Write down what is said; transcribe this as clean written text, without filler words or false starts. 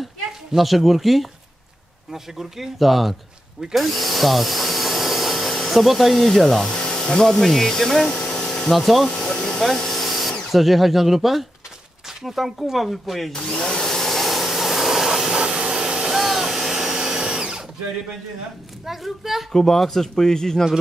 Nasze górki? Nasze górki? Tak. Weekend? Tak. Sobota i niedziela. Dwa dni. Nie jedziemy? Na co? Na grupę? Chcesz jechać na grupę? No tam Kuba by pojeździł, nie? Jerry będzie, nie? Na grupę? Kuba, chcesz pojeździć na grupę?